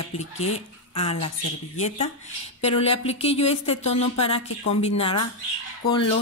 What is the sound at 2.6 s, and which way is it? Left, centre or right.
Speech, centre.